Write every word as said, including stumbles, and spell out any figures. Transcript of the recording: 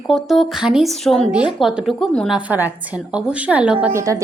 কতখানি শ্রম দিয়ে কতটুকু মুনাফা রাখছেন। অবশ্যই আল্লাহ পাক এটা।